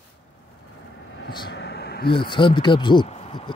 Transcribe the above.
Yes, handicap zone.